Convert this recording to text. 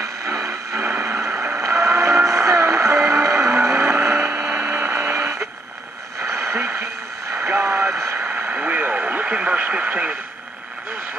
Something in me. Seeking God's will. Look in verse 15 of the.